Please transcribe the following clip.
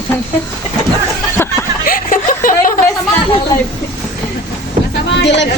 Di live.